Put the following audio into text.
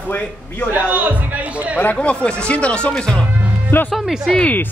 Fue violado. Para, ¿cómo fue? ¿Se sientan los zombies o no? Los zombies sí.